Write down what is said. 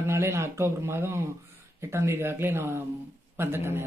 மறுநாளே நான் அக்டோபர் மாதம் 8ஆம் தேதி வாக்கிலே நான் வந்துட்டேன்.